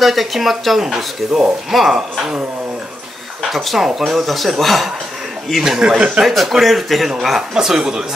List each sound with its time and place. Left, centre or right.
0.0 s speech: centre
2.0 s speech: centre
3.5 s speech: centre
5.8 s speech: right
6.2 s speech: centre
7.5 s speech: centre